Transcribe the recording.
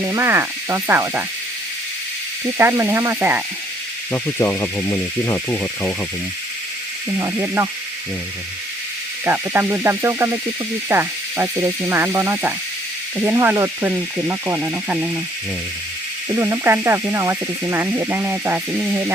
นี่มาตอนเสาร์จ้ะ พี่กัดมื้อนี้เฮามาใส่อ้าย มาผู้จองครับผมมื้อนี้กินหอดผู้หอดเขาครับผม กินหอเฮ็ดเนาะ แม่นครับ กะไปตามรุนตามส้มกันไปกิ๊บพวกกิ๊กจ้ะว่าสิได้สิมานบ่เนาะจ้ะก็เห็นห้อยรถเพิ่นขึ้นมาก่อนแล้วเนาะคันหนึงเนาะ แม่นครับ ไปลุ้นน้ำกันจ้ะพี่น้องว่าสิได้สิมานเฮ็ดหยังแน่จ้ะสิมีเฮ็ด